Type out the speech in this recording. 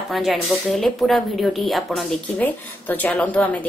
ଆପଣ ଜାଣିବାକୁ ହେଲେ ପୁରା ଭିଡ଼ିଓଟି ଆପଣ ଦେଖିବେ। ତ ଚାଲନ୍ତୁ ଆମେ।